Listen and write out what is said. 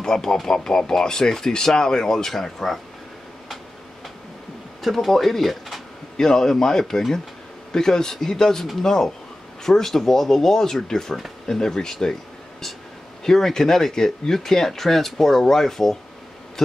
Blah, blah, blah, blah, blah, safety, Sally, and all this kind of crap. Typical idiot, you know, in my opinion, because he doesn't know. First of all, the laws are different in every state. Here in Connecticut, you can't transport a rifle to